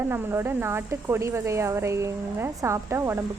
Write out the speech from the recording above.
நம்மளோட நாட்டு கொடி வகை அவரைங்க. சாப்பிட்டா உடம்புக்கு.